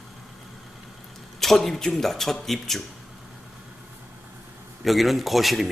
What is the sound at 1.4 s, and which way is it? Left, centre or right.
A man's voice, centre.